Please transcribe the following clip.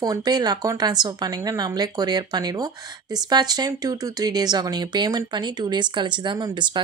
PhonePe இல்லை account transfer பண்ணிங்கன்னா நம்மளே கொரியர் பண்ணிவிடுவோம். Dispatch time 2 to 3 days ஆகும். நீங்கள் பேமெண்ட் பண்ணி 2 டேஸ் கழிச்சு தான் மேம் டிஸ்பேச்.